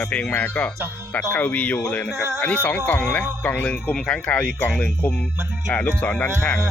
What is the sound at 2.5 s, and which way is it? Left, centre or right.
Speech, centre.